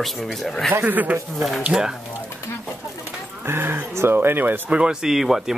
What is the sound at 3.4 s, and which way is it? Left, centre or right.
Speech, right.